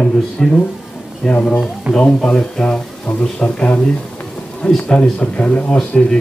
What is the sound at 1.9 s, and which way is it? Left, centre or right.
Speech, right.